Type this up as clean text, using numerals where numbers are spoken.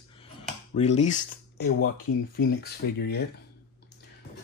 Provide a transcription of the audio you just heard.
Released a Joaquin Phoenix figure yet.